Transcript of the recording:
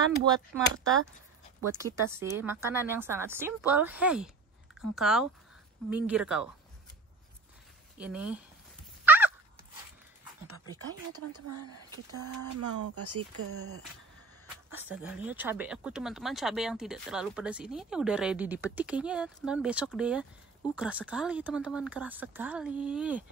Buat Marta, buat kita sih, makanan yang sangat simple. Hey, engkau minggir kau. Ini paprikanya teman-teman. Kita mau kasih ke, astaga, lihat cabai aku teman-teman, cabai yang tidak terlalu pedas ini udah ready dipetik kayaknya ya teman-teman, besok deh ya. Keras sekali teman-teman, keras sekali.